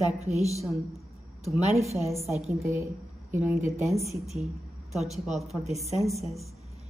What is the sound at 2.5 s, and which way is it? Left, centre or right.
A woman's voice, centre.